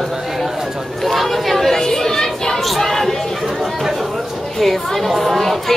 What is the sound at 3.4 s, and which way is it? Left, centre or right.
Chatter, centre.